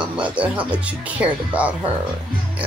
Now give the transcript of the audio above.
Mother, how much you cared about her.